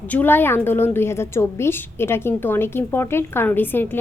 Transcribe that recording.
জুলাই আন্দোলন 2024, এটা কিন্তু অনেক ইম্পর্টেন্ট, কারণ রিসেন্টলি।